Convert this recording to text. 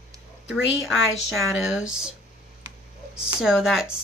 Three eyeshadows. So that's